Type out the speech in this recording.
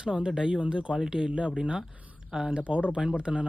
வந்து டை வந்து குவாலிட்டியே இல்லை அப்படின்னா அந்த பவுடர் பயன்படுத்தினால.